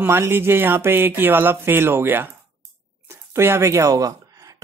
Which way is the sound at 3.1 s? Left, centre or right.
Right.